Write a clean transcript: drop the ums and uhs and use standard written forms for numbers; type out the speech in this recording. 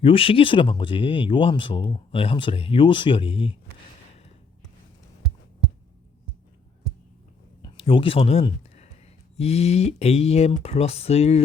요 식이 수렴한 거지. 요 함수, 아니, 함수래. 요 수열이. 여기서는 2am 플러스 1.